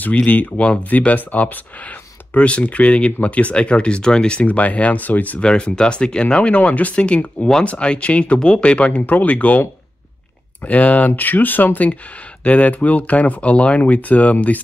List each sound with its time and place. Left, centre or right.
0.0 s speech: left
4.5 s speech: left
5.4 s speech: centre
10.6 s speech: left